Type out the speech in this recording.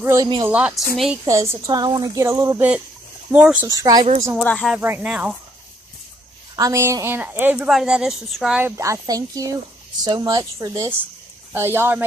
Really mean a lot to me because I kind of want to get a little bit more subscribers than what I have right now. I mean, and everybody that is subscribed, I thank you so much for this. Y'all are